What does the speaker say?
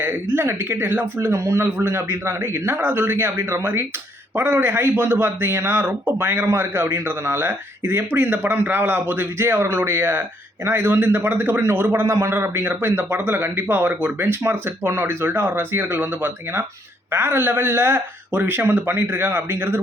இல்லைங்க, டிக்கெட் எல்லாம் ஃபுல்லுங்க, 3 நாள் ஃபுல்லுங்க அப்படின்றாங்க. என்னங்கடா சொல்கிறீங்க அப்படின்ற மாதிரி படத்தோடைய ஹைப் வந்து பார்த்தீங்கன்னா ரொம்ப பயங்கரமாக இருக்குது. அப்படின்றதுனால இது எப்படி இந்த படம் ட்ராவல் ஆக போகுது விஜய் அவர்களுடைய, ஏன்னா இது வந்து இந்த படத்துக்கு அப்புறம் இன்னும் ஒரு படம் தான் பண்ணுறாரு அப்படிங்கிறப்ப இந்த படத்தில் கண்டிப்பாக அவருக்கு ஒரு bench mark set பண்ணணும் அப்படின்னு சொல்லிட்டு அவர் ரசிகர்கள் வந்து பார்த்தீங்கன்னா வேற லெவலில் ஒரு விஷயம் வந்து பண்ணிட்டு இருக்காங்க அப்படிங்கிறது.